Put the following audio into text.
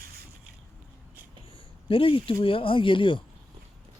Nereye gitti bu ya? Ha, geliyor.